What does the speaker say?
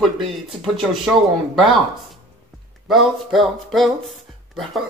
Put your show on bounce. Bounce, bounce, bounce, bounce.